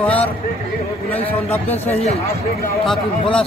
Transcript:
त्योहार 1990 से ही ठाकुर भोला।